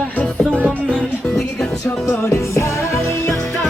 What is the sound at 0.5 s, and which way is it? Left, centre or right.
Music, right.